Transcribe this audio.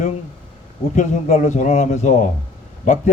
우편 송달로 전환하면서 막대.